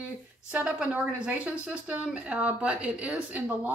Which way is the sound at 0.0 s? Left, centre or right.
Right.